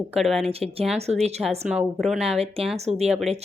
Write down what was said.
ઉકળવાની છે. જ્યાં સુધી છાશમાં ઉભરો ના આવે ત્યાં સુધી આપણે.